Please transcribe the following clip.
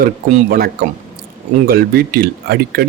அனைவருக்கும் வணக்கம். உங்கள் வீட்டில் அடிக்கடி